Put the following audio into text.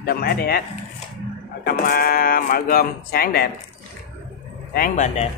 Đùm SDS căm mở gom sáng đẹp, sáng bền đẹp.